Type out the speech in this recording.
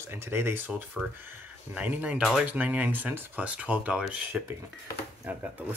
And today they sold for $99.99 plus $12 shipping. I've got the list.